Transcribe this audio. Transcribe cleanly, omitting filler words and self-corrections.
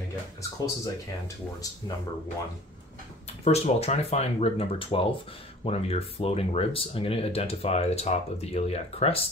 Get as close as I can towards number 1. First of all, trying to find rib number 12, one of your floating ribs, I'm going to identify the top of the iliac crest.